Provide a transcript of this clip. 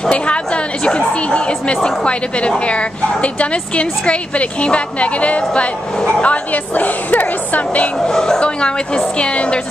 They have done, as you can see, he is missing quite a bit of hair. They've done a skin scrape, but it came back negative, but obviously there is something going on with his skin. There's a